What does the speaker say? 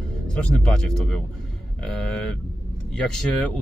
Straszny badziew to był. Jak się